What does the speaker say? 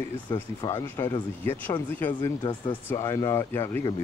Ist, dass die Veranstalter sich jetzt schon sicher sind, dass das zu einer ja regelmäßigen